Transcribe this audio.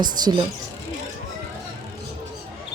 আসছিল।